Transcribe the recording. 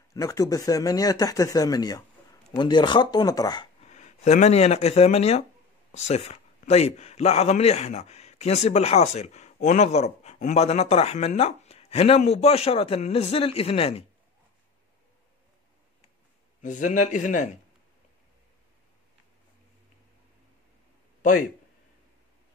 نكتب الثمانية تحت الثمانية وندير خط ونطرح. 8 ناقص 8 0. طيب لاحظ مليح هنا كي نصيب الحاصل ونضرب ومن بعد نطرح منا، هنا مباشرة ننزل الاثنان، نزلنا الاثنان. طيب.